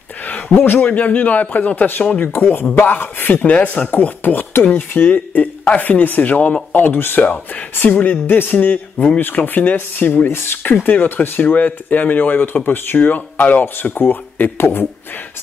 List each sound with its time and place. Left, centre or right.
0.2 s a man's voice: left
7.2 s speech: left
8.9 s speech: left
10.3 s speech: left
10.6 s speech: left